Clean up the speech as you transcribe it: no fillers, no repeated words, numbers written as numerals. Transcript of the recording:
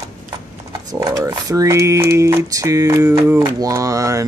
4, 3, 2, 1.